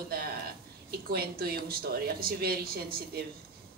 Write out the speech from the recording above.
Na ikwento yung storya kasi very sensitive.